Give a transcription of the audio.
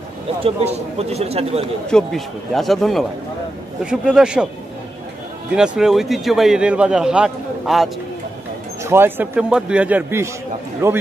24-25-এর ছাতি পারবে। 24-25। আচ্ছা, ধন্যবাদ। তো সুপ্রিয় দর্শক, দিনাজপুরের ঐতিহ্যবাহী রেলবাজার হাট আজ 6 সেপ্টেম্বর 2020 রবিবার।